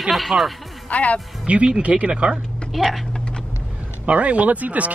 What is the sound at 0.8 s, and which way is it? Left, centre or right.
Speech, left.